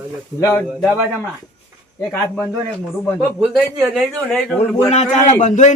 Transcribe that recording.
લો, ડાબા જમણા. એક હાથ બંધો ને એક મોઢું બંધો. ભૂલ થઈ ગઈ, નહીં તો નહીં. ભૂલ ભૂલ ના ચાલે, બંધો.